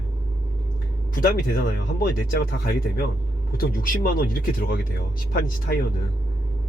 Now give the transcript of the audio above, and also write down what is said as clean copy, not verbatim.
부담이 되잖아요. 한 번에 4짝을 다 갈게 되면 보통 60만원 이렇게 들어가게 돼요. 18인치 타이어는.